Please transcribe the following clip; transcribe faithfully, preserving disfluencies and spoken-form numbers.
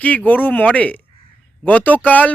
কি গরু মরে? গতকাল।